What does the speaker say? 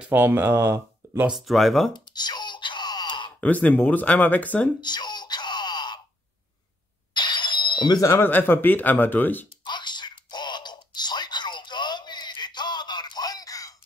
Vom Lost Driver. Wir müssen den Modus einmal wechseln. Und müssen einmal das Alphabet einmal durch.